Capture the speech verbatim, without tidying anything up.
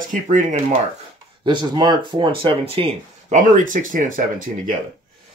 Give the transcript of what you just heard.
Let's keep reading in Mark. This is Mark four and seventeen. So I'm gonna read sixteen and seventeen together.